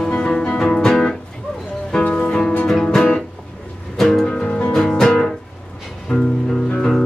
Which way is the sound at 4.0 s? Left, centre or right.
Centre.